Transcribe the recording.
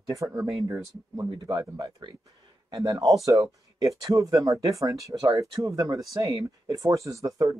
different remainders when we divide them by 3. And then also, if two of them are different, or sorry, if two of them are the same, it forces the third